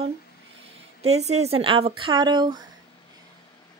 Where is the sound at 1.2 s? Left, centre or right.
Right.